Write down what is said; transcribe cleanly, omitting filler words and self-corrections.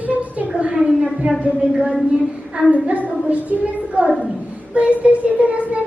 Usiądźcie, kochani, naprawdę wygodnie, a my was ugościmy zgodnie, bo jesteście dla nas.